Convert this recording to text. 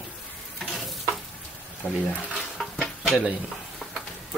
Calidad. Dele ahí.